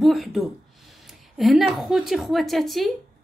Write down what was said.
بوحدو. هنا خوتي خواتاتي.